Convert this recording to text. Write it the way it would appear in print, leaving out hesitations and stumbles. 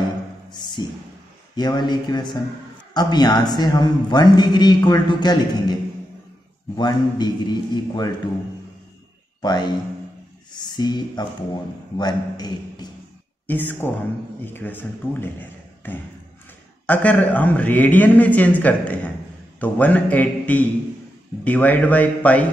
c, ये वाली equation. अब यहाँ से हम 1 degree equal to क्या लिखेंगे, 1 degree equal to pi c upon 180। इसको हम इक्वेशन 2 ले लेते हैं। अगर हम रेडियन में चेंज करते हैं तो 180 डिवाइड बाई pi.